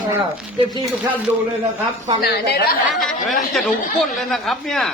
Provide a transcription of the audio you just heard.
FC ทุกท่านดูเลยนะครับ ฟังเลยนะครับ เฮ้ย จะถูกปล้นเลยนะครับเนี่ย